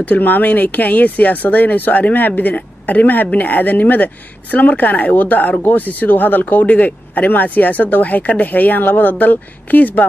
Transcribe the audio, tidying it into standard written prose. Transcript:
Tilmaamay inay Kenya siyaasadaynayso arrimaha bini'aadanimada, islamarkaana ay waddo argoosi, siduu hadalka u dhigay. Arrimaha siyaasadda waxay ka dhexeeyaan labada dal, kiis baa.